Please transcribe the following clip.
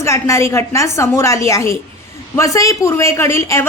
गाठणारी घटना समोर आली आहे. वसई पूर्वेकडील.